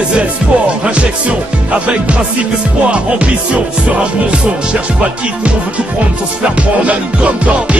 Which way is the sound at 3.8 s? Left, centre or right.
Right.